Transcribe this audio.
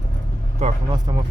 Так, у нас там.